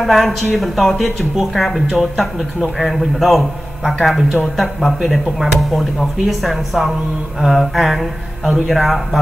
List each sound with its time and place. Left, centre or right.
0.0 s a man's voice: centre